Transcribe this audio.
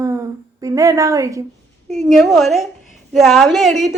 പിന്നെ എന്നാ കഴിക്കും? ഇങ്ങനെ പോരെ. രാവിലെ എണീറ്റ്.